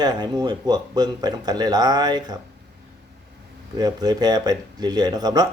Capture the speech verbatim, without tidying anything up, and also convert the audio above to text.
ร์ให้หมู่ให้พวกเบิ่งไปนำกันหลายๆครับ เพื่อเผยแพร่ไปเรื่อยๆเนาะครับเนาะ